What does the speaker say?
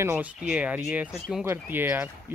नोचती है यार, ये ऐसा क्यों करती है यार।